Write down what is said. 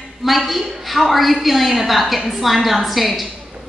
Mikey, how are you feeling about getting slimed on stage?